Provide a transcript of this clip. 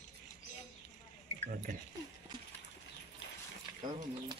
Okay.